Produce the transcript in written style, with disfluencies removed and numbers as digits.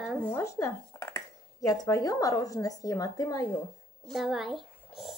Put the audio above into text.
Можно? Я твое мороженое съем, а ты мое. Давай.